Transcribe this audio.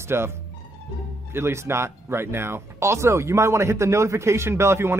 Stuff. At least not right now. Also, you might want to hit the notification bell if you want